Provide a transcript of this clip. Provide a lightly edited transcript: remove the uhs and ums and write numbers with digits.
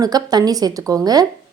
3 cup தண்ணி சேர்த்துக்கோங்க.